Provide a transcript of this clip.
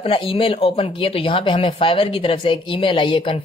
अपना email open किया तो यहाँ पे हमें फाइवर की तरफ से एक ईमेल आई है।